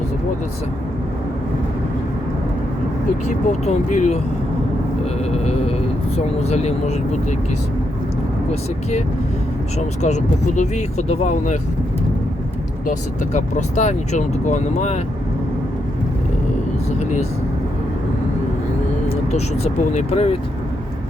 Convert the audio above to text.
Заводиться. Які по автомобілю цьому взагалі можуть бути якісь косяки. Що вам скажу по ходовій, ходова у них досить така проста, нічого такого немає. Взагалі, то, що це повний привід.